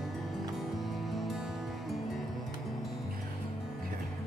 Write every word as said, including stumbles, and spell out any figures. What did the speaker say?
Okay.